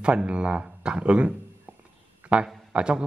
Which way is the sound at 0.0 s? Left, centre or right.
Right.